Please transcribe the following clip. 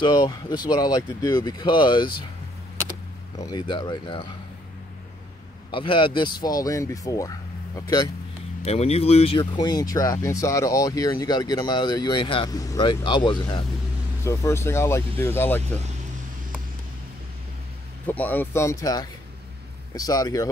So this is what I like to do because I don't need that right now. I've had this fall in before, okay? And when you lose your queen trap inside of all here and you got to get them out of there, you ain't happy, right? I wasn't happy. So the first thing I like to do is I like to put my own thumbtack inside of here.